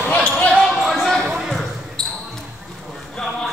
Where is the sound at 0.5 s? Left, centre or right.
Centre.